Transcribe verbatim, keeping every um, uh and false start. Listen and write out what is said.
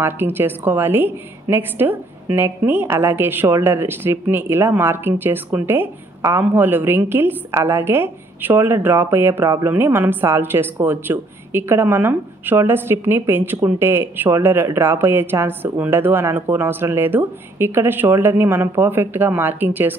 Marking చేసుకోవాలి. Next నెక్ని అలాగే shoulder స్ట్రిప్ని ఇలా మార్కింగ్ చేసుకుంటే arm whole wrinkles అలాగే షోల్డర్ డ్రాప్ అయ్యే ప్రాబ్లమ్ని మనం సాల్వ్ చేసుకోవచ్చు. ఇక్కడ మనం షోల్డర్ స్ట్రిప్ని పెంచుకుంటే షోల్డర్ డ్రాప్ అయ్యే ఛాన్స్ ఉండదు అని అనుకోనవసరం లేదు. ఇక్కడ షోల్డర్ని మనం పర్ఫెక్ట్గా మార్కింగ్ చేసుకు.